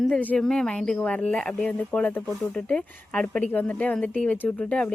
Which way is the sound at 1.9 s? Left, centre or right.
Left.